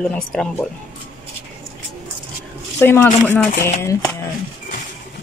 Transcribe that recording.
Ng scramble. So, yung mga gamot natin, ayan.